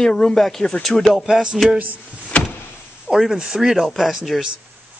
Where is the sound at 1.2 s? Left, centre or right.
Centre.